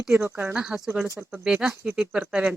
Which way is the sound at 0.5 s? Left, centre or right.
Centre.